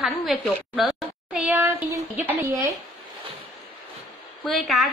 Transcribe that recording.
Thanh Nguyệt chốt đơn thì nhìn giúp em gì ấy 10k.